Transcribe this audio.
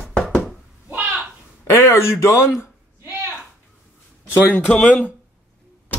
What? Hey, are you done? Yeah. So I can come in?